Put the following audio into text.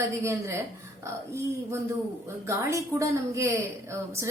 ಇದೀವಿ ಅಂದ್ರೆ ಈ ಒಂದು ಗಾಳಿ ಕೂಡ ನಮ್ಗೆ.